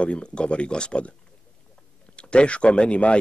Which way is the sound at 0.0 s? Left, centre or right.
Left.